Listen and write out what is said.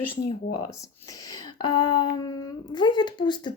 Голос. Ви відпустите.